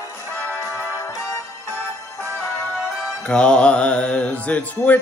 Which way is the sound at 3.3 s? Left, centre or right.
Centre.